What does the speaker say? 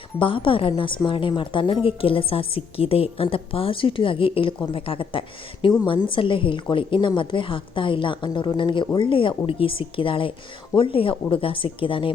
ಬಾಬಾರನ್ನು ಸ್ಮರಣೆ ಮಾಡ್ತಾ ನನಗೆ ಕೆಲಸ ಸಿಕ್ಕಿದೆ ಅಂತ ಪಾಸಿಟಿವ್ ಆಗಿ ಹೇಳ್ಕೊಬೇಕಾಗತ್ತೆ. ನೀವು ಮನಸ್ಸಲ್ಲೇ ಹೇಳ್ಕೊಳ್ಳಿ. ಇನ್ನು ಮದುವೆ ಆಗ್ತಾ ಇಲ್ಲ ಅನ್ನೋರು ನನಗೆ ಒಳ್ಳೆಯ ಹುಡುಗಿ ಸಿಕ್ಕಿದಾಳೆ, ಒಳ್ಳೆಯ ಹುಡುಗ ಸಿಕ್ಕಿದ್ದಾನೆ.